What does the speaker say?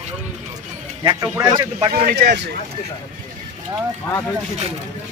একটা উপরে আছে, বাকিগুলো নিচে আছে।